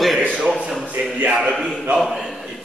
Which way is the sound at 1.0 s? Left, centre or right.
Right.